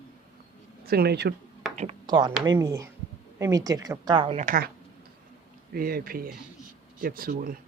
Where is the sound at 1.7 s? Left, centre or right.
Right.